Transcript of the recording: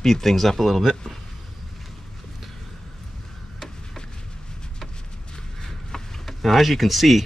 Speed things up a little bit. Now, as you can see,